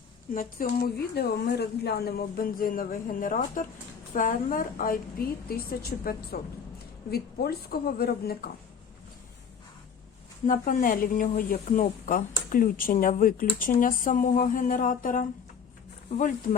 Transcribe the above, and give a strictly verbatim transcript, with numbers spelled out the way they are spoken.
На цьому відео ми розглянемо бензиновий генератор Fermer I P тисяча п'ятсот від польського виробника. На панелі в нього є кнопка включення-виключення самого генератора, вольтметр.